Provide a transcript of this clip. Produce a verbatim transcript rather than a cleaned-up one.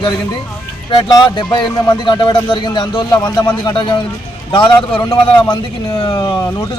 జరిగింది. పేట్ల డెబ్బై ఎనిమిది మందికి అంటవేయడం జరిగింది. అందువల్ల వంద మందికి అంటవేయడం జరిగింది. దాదాపు రెండు వందల మందికి నోటీస్.